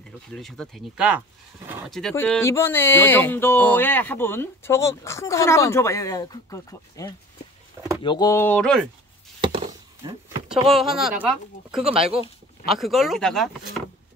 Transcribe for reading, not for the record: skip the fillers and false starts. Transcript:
대로 기르셔도 되니까 어찌됐든 이번에 요 정도의 화분 저거 큰 거 한번 큰 화분 줘봐. 예, 예. 요거를 저거 하나 여기다가 그거 말고 아 그걸로? 여기다가.